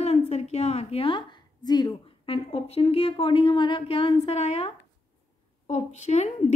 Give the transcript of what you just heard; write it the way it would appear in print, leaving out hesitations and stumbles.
Answer क्या आ गया? 0। And option के अकॉर्डिंग हमारा क्या आंसर आया? Option D.